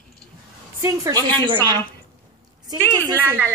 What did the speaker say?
Sing for Sissy right now. Sing to Sissy.